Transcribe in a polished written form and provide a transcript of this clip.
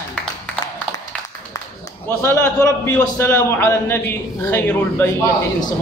وصلاة ربي والسلام على النبي خير البرية إنسهم.